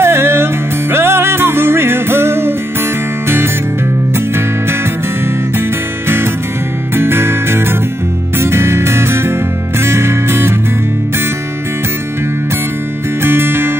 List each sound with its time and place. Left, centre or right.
0.0 s music: right
7.0 s music: right
13.2 s music: right